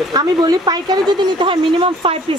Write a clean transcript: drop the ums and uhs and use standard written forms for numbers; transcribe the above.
আমি বলি পাইকারি যদি নিতে হয় মিনিমাম 5 পিস।